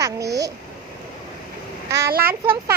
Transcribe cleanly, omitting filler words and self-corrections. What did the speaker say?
ฝั่งนี้ ร้านเฟื่องฟ้า